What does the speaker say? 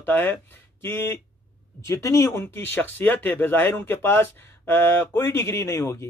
होता है कि जितनी उनकी शख्सियत है, बज़ाहिर उनके पास कोई डिग्री नहीं होगी।